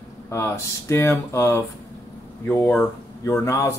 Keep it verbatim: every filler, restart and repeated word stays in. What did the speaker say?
uh, stem of your, your nozzle.